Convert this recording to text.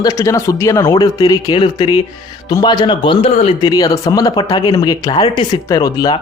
ಒಂದಷ್ಟು ಜನ ಸುದ್ದಿಯನ್ನು ನೋಡಿರ್ತೀರಿ, ಕೇಳಿರ್ತೀರಿ, ತುಂಬಾ ಜನ ಗೊಂದಲದಲ್ಲಿದ್ದೀರಿ. ಅದಕ್ಕೆ ಸಂಬಂಧಪಟ್ಟ ಹಾಗೆ ನಿಮಗೆ ಕ್ಲಾರಿಟಿ ಸಿಗ್ತಾ ಇರೋದಿಲ್ಲ.